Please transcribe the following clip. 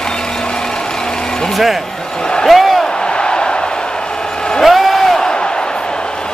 Dobře. Jo! Jo!